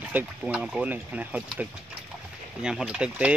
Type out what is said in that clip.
ទឹកពុកម៉ែបងប្អូននេះខាងនេះហុតទឹកញ៉ាំហុតទឹកទេ។